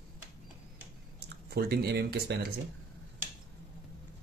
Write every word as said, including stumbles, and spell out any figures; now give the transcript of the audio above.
Fourteen M M के spanner से।